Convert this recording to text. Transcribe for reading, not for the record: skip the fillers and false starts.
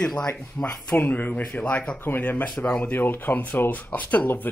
This is like my fun room, if you like. I'll come in here and mess around with the old consoles. I still love the